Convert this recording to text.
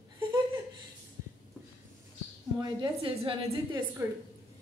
মই এতিয়া শ্বেজৱান আজি টেষ্ট কৰিম।